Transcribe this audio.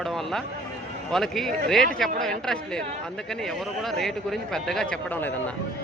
వల్ల వాళ్ళకి రేటు చెప్పడం ఇంట్రెస్ట్ లేదు. అందుకని ఎవరు కూడా రేటు గురించి పెద్దగా చెప్పడం లేదన్న.